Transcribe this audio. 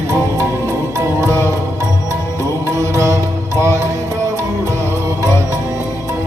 মন পোড়াও, তোমরা পায়রা উড়াও বাজি।